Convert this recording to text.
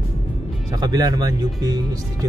Sa kabila naman, UP Institute.